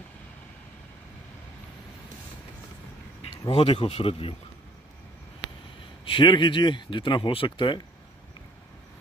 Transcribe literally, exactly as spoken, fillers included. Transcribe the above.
बहुत ही खूबसूरत view. Share कीजिए जितना हो सकता है।